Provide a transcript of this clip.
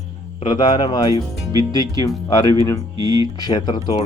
പ്രധാനമായും വിദ്യയ്ക്കും അറിവിനും ഈ ക്ഷേത്രത്തോളം.